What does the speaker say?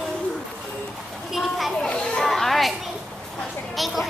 Cutie pie. All right. Ankle.